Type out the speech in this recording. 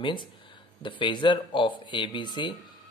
Means the phasor of ABC.